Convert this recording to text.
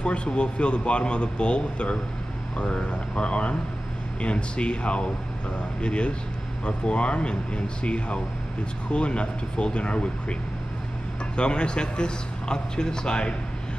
So we'll feel the bottom of the bowl with our arm and see how it is, our forearm, and see how it's cool enough to fold in our whipped cream. So I'm going to set this off to the side.